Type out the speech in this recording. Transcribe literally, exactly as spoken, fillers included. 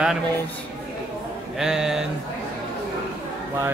Animals and my.